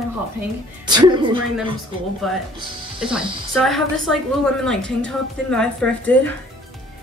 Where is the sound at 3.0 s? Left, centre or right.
Centre.